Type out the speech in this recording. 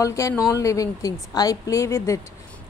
क्या है? Non living things. I play with it.